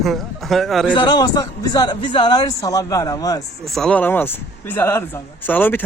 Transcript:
Biz aramazsak biz ararız, Salah aramaz. Salo aramaz. Biz ararız ama. Salo bir.